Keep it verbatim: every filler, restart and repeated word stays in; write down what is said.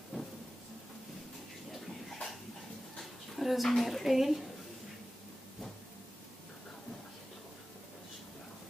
Размер L.